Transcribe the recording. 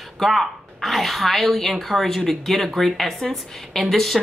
Girl, I highly encourage you to get a great essence, and this